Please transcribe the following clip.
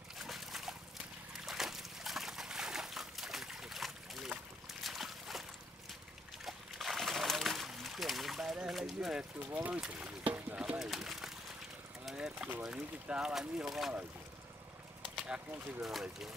একটু বড় হয়েছে, একটু হয়নি কি তা আমি হোক মারা হয়েছে, এখন ঠিক হয়েছে।